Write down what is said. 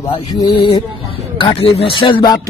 Va jwe 96 bato.